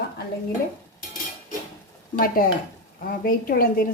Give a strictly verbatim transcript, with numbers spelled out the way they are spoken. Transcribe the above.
അല്ലെങ്കിൽ മറ്റേ വെയിറ്റുള്ള എന്തെങ്കിലും.